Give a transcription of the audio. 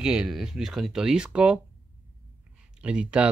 Es un disco disco, editado.